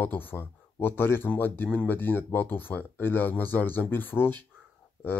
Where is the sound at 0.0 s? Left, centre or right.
Left.